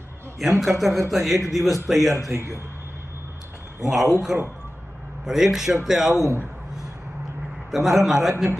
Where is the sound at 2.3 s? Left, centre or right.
Right.